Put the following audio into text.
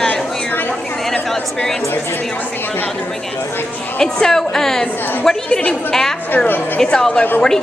We're working the NFL experience. This is the only thing we're allowed to bring in. And so, what are you going to do after it's all over? What are you